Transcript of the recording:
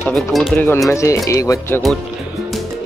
सफ़ेद कबूतरी के उनमें से एक बच्चे को।